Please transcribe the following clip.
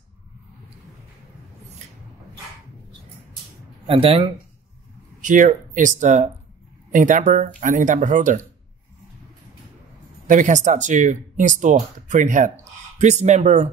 And then here is the ink damper and ink damper holder. Then we can start to install the print head. Please remember,